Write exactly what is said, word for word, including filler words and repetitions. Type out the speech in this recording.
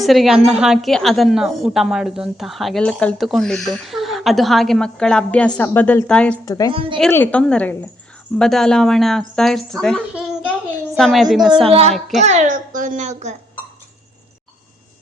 ಮೊಸರಿಗೆ ಅನ್ನ ಹಾಕಿ ಅದನ್ನು ಊಟ ಮಾಡೋದು ಅಂತ ಹಾಗೆಲ್ಲ ಕಲಿತುಕೊಂಡಿದ್ದು. ಅದು ಹಾಗೆ ಮಕ್ಕಳ ಅಭ್ಯಾಸ ಬದಲ್ತಾ ಇರ್ತದೆ. ಇರಲಿ, ತೊಂದರೆ ಇಲ್ಲ, ಬದಲಾವಣೆ ಆಗ್ತಾ ಇರ್ತದೆ ಸಮಯದಿಂದ ಸಮಯಕ್ಕೆ.